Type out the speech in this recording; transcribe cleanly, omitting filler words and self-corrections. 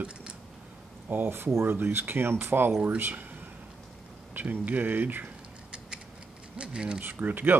All four of these cam followers to engage and screw it together.